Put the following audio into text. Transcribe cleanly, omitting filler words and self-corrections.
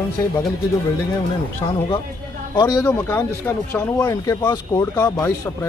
से बगल की जो बिल्डिंग है उन्हें नुकसान होगा और ये जो मकान जिसका नुकसान हुआ इनके पास कोर्ट का 22 अप्रैल।